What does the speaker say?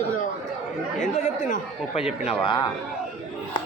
ఎంత చెప్తున్నా? 30 చెప్పినావా?